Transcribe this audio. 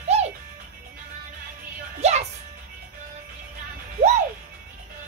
Yes! Woo!